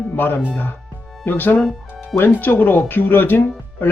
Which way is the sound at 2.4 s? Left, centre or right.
Left.